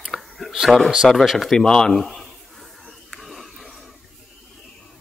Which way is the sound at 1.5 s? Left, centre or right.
Centre.